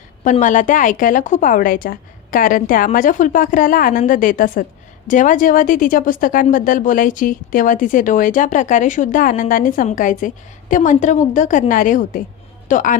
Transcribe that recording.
पण मला त्या ऐकायला खूप आवडायच्या, कारण त्या माझ्या फुलपाखराला आनंद देत असत. जेव्हा जेव्हा ती तिच्या पुस्तकांबद्दल बोलायची, तेव्हा तिचे डोळे ज्या प्रकारे शुद्ध आनंदाने चमकायचे ते मंत्रमुग्ध करणारे होते. तो.